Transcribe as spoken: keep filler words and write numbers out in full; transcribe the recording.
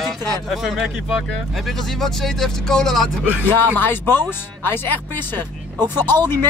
Even een Mackie pakken. Heb je gezien wat Zeta heeft zijn cola laten? Ja, maar hij is boos. Hij is echt pissig. Ook voor al die mensen.